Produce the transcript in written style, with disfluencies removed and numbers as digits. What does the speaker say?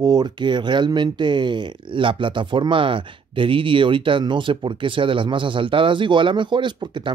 Porque realmente la plataforma de Didi ahorita no sé por qué sea de las más asaltadas. Digo, a lo mejor es porque